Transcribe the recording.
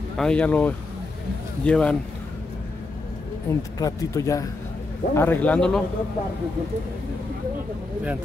Ahí ya lo llevan un ratito ya arreglándolo. Vean.